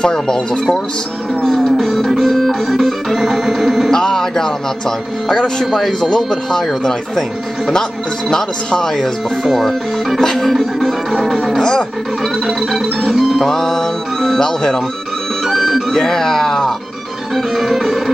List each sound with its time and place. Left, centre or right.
0.0 s speech: centre
1.4 s music: centre
3.9 s speech: centre
8.3 s speech: centre
9.4 s music: centre
12.4 s music: centre
13.5 s music: centre
15.4 s music: centre
15.9 s speech: centre
17.4 s music: centre